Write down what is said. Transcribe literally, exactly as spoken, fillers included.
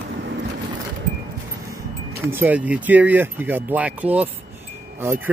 Inside the interior, you got black cloth, uh,